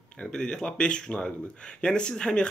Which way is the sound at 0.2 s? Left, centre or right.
Left.